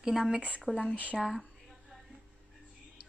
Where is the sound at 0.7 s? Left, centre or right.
Centre.